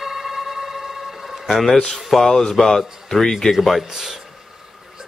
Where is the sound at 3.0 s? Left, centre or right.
Centre.